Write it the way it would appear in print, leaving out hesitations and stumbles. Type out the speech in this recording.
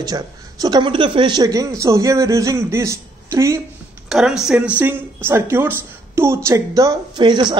So coming to the phase checking, so here we are using these three current sensing circuits to check the phases.